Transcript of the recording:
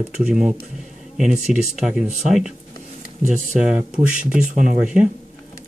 To remove any CD stuck inside, just push this one over here.